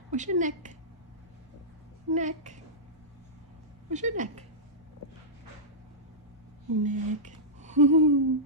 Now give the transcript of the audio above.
Where's your neck? Neck. Where's your neck? Neck.